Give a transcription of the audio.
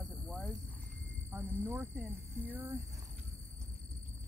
As it was. On the north end here,